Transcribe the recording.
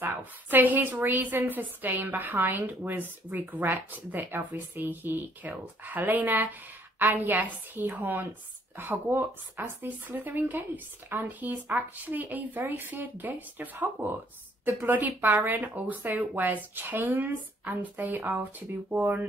So his reason for staying behind was regret that obviously he killed Helena. And yes, he haunts Hogwarts as the Slytherin ghost, and he's actually a very feared ghost of Hogwarts. The Bloody Baron also wears chains, and they are to be worn.